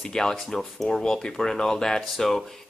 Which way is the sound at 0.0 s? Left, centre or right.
Centre.